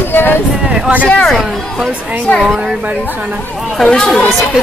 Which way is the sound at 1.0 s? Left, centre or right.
Left.